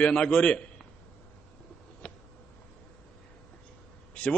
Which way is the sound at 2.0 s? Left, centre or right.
Centre.